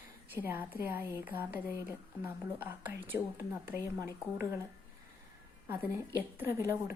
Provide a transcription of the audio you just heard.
പക്ഷെ രാത്രി ആ ഏകാന്തതയിൽ നമ്മൾ ആ കഴിച്ചു കൂട്ടുന്ന അത്രയും മണിക്കൂറുകൾ, അതിന് എത്ര വില.